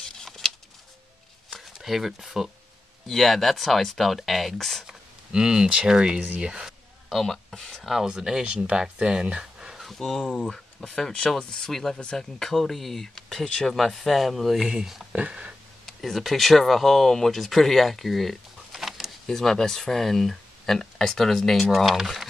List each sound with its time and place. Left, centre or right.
0.0 s a sound: centre
1.6 s speech: centre
4.8 s a sound: centre
5.9 s speech: centre
6.2 s speech: right
7.1 s speech: centre
7.8 s speech: centre
9.8 s speech: centre
14.6 s speech: centre
15.1 s speech: right
15.8 s speech: centre
19.2 s speech: centre